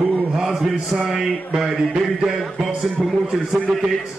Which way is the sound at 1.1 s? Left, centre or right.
Centre.